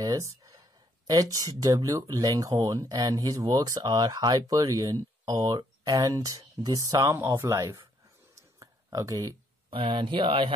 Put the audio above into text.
Is H.W. Langhorne, and his works are Hyperion and The Psalm of Life. Okay, and here I